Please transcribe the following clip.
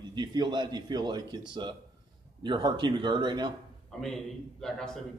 Do you feel that? Do you feel like it's you're a hard team to guard right now? I mean, like I said.